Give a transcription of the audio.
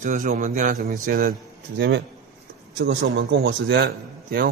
这个是我们电缆水平试验的主界面，这个是我们供火时间，点。